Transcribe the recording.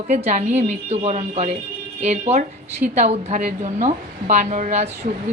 জানিয়ে মৃত্যুবরণ করে। এরপর সীতা উদ্ধারের জন্য বানররাজ সুগ্রীব।